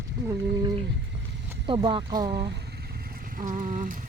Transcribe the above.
Ng tobacco.